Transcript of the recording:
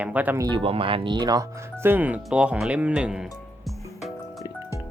มก็จะมีอยู่ประมาณนี้เนาะซึ่งตัวของเล่มหนึ่ง